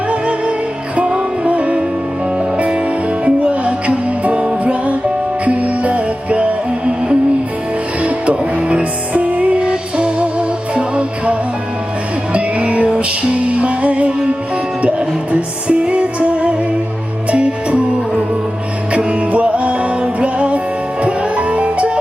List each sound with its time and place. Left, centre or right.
0.1 s music: right
3.2 s music: right
18.9 s music: right